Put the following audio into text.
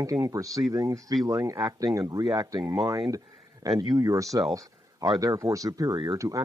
Thinking, perceiving, feeling, acting, and reacting mind, and you yourself are therefore superior to